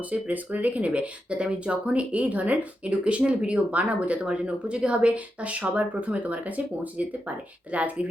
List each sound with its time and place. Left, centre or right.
0.0 s speech: right